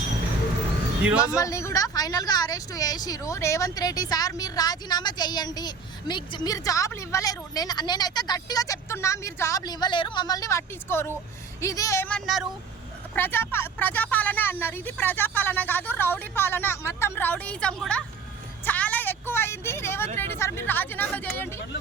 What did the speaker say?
మమ్మల్ని కూడా ఫైనల్గా అరెస్ట్ చేసిరు. రేవంత్ రెడ్డి సార్, మీరు రాజీనామా చేయండి. మీరు జాబులు ఇవ్వలేరు. నేనైతే గట్టిగా చెప్తున్నా, మీరు జాబులు ఇవ్వలేరు, మమ్మల్ని పట్టించుకోరు. ఇది ఏమన్నారు, ప్రజాపాలన అన్నారు. ఇది ప్రజాపాలన కాదు, రౌడీ పాలన. మొత్తం రౌడీయిజం కూడా చాలా ఎక్కువ అయింది. రేవంత్ రెడ్డి సార్, మీరు రాజీనామా చేయండి.